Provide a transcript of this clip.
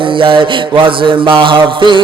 ওয়াজ মাহফিল।